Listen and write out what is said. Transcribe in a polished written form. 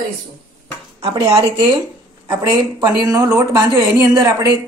કરીશું. આપણે આ રીતે આપણે પનીરનો લોટ બાંધ્યો, એની અંદર આપણે.